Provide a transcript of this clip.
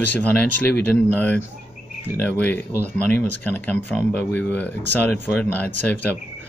Obviously, financially, we didn't know, where all the money was going to come from, but we were excited for it, and I had saved up.